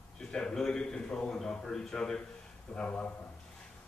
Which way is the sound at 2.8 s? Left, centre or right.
Left.